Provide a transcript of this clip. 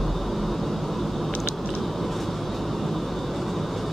(no speech)